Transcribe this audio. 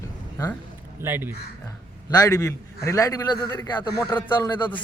हां. Light bill. Light bill. आणि light बिलाचं तरी काय, आता मोटरच चालू नाही तर आता.